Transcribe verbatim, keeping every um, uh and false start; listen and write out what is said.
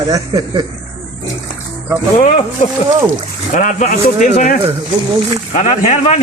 ครับ โอ้ ขนาดว่าเอาตุ๊บตีนซะนะ ขนาดแฮนวัน